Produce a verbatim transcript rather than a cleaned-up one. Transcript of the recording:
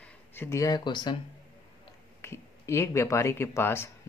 इसे दिया है क्वेश्चन कि एक व्यापारी के पास।